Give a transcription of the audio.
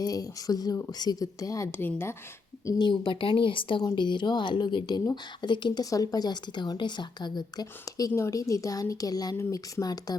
Full ಸಿಗುತ್ತೆ. ಅದರಿಂದ ನೀವು ಬಟಾಣಿ ಎಷ್ಟು ತಗೊಂಡಿದ್ದೀರೋ ಆಲೂಗೆಡ್ಡೆನೂ ಅದಕ್ಕಿಂತ ಸ್ವಲ್ಪ ಜಾಸ್ತಿ ತಗೊಂಡ್ರೆ ಸಾಕಾಗುತ್ತೆ. ಈಗ ನೋಡಿ, ನಿಧಾನಕ್ಕೆ ಎಲ್ಲನೂ ಮಿಕ್ಸ್ ಮಾಡ್ತಾ.